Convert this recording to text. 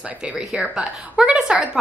My favorite here, but we're gonna start with